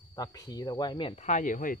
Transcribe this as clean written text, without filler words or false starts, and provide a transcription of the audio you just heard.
的皮的外面，它也会。